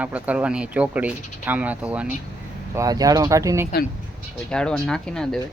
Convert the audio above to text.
આપણે કરવાની ચોકડી ઠામણા ધોવાની. તો આ ઝાડવા કાઢી નાખ્યા ને, તો ઝાડવા નાખી ના દેવાય.